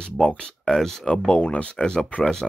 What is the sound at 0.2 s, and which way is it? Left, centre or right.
Speech, centre.